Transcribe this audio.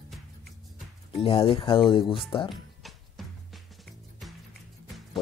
¿Le ha dejado de gustar?